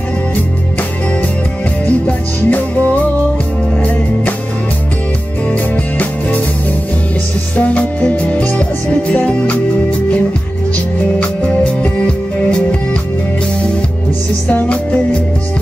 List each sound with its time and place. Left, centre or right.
2.0 s music: left
5.5 s music: left
7.5 s music: left
14.5 s music: centre